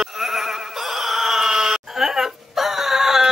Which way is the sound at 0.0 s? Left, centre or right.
Centre.